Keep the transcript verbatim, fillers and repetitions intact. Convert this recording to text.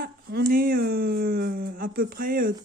On est euh, à peu près.